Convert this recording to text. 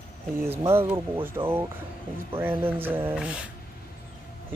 He is my little boy's dog. He's Brandon's, and he